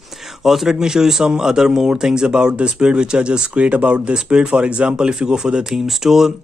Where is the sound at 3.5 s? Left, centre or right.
Right.